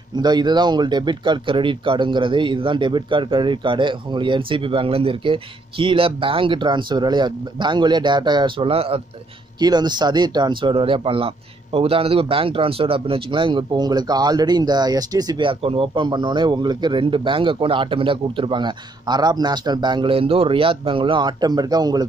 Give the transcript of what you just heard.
இதுதான் உங்களுக்கு debit card credit கார்டுங்கிறது. இதுதான் debit card credit card உங்களுக்கு என்சிபி பேங்க்லேருந்து இருக்குது. கீழே பேங்க் ட்ரான்ஸ்ஃபர் வழியாக, பேங்க் வழியாக டேரெக்டாக ட்ரான்ஸ்ஃபர் பண்ணலாம். கீழே வந்து சதி ட்ரான்ஸ்ஃபர் வழியாக பண்ணலாம். இப்போ உதாரணத்துக்கு பேங்க் ட்ரான்ஸ்ஃபர் அப்படின்னு வச்சுக்கலாம். இப்போ உங்களுக்கு ஆல்ரெடி இந்த STCP account open பண்ணோன்னே உங்களுக்கு ரெண்டு பேங்க் அக்கௌண்ட் ஆட்டோமேட்டிக்காக கொடுத்துருப்பாங்க. அராப் நேஷனல் பேங்க்லேருந்தும் ரியாத் பேங்க்லேயும் ஆட்டோமேட்டிக்காக உங்களுக்கு.